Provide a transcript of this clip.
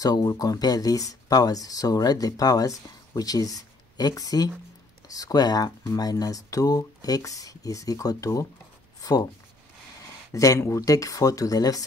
So we'll compare these powers. So write the powers, which is x square minus 2x is equal to 4. Then we'll take 4 to the left.